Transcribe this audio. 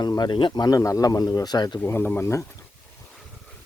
மாதிரிங்க. மண் நல்ல மண், விவசாயத்துக்கு உகந்த மண்.